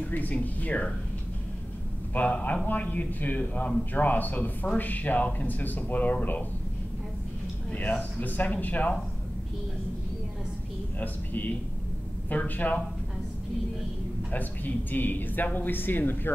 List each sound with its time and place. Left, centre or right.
0.0 s a man's voice: left
2.1 s a man's voice: left
8.0 s a man's voice: left
11.0 s a man's voice: left
14.3 s a man's voice: left